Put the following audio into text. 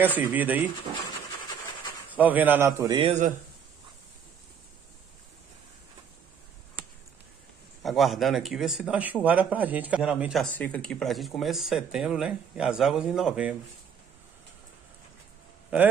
Essa vida aí. Só vendo a natureza. Aguardando aqui, ver se dá uma chuvada pra gente. Geralmente a seca aqui pra gente começa em setembro, né? E as águas em novembro.